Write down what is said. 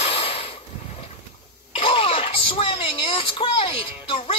Oh, swimming is great! The